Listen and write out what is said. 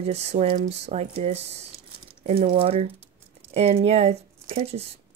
Just swims like this in the water. And yeah, it catches.